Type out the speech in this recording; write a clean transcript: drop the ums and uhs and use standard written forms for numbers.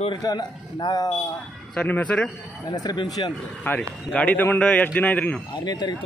Return ನಾ. Sir, ನಿಮ್ಮ ಹೆಸರು? ನನ್ನ ಹೆಸರು ಭೀಮ್ಶಿ ಅಂತ. ಹಾಂ ರೀ, ಗಾಡಿ ತೊಗೊಂಡು ಎಷ್ಟು ದಿನ ಆಯ್ತು ರೀ ನೀವು? 6ನೇ ತಾರೀಕು.